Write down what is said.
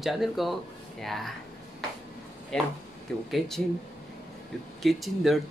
Channel ko. Kaya, ayan o, kitchen dirt.